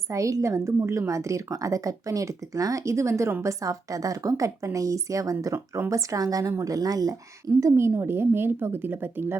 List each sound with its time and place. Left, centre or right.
0.1 s a woman's voice: right
7.6 s a woman's voice: right